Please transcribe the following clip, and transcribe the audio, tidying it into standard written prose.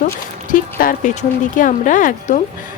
ঠিক তার পেছন দিকে আমরা একদম।